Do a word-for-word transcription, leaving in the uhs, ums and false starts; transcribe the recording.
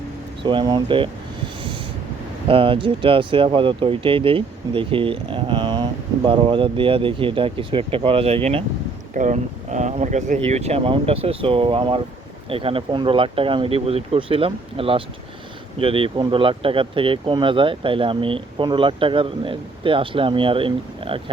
So অ্যামাউন্টে যেটা আছে আপাতত ওইটাই দেই, দেখি বারো হাজার দিয়া দেখি এটা কিছু একটা করা যায় কিনা, কারণ আমার কাছে হিউজ অ্যামাউন্ট আছে। সো আমার এখানে পনেরো লাখ টাকা আমি ডিপোজিট করছিলাম লাস্ট, যদি পনেরো লাখ টাকার থেকে কমে যায় তাইলে আমি পনেরো লাখ টাকার তে আসলে আমি আর।